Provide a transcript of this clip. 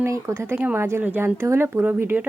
নেই, কোথা থেকে মাছ এলো জানতে হলে পুরো ভিডিওটা।